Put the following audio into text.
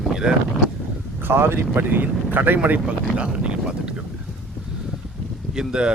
என்கிற காவிரி படுகையின் கடைமடை பகுதி தான் நீங்கள் பார்த்துட்டு இருக்கிறது. இந்த